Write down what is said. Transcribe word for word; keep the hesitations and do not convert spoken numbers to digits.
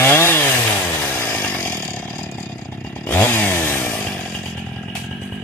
(no speech)